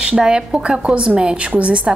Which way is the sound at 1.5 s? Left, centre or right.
Right.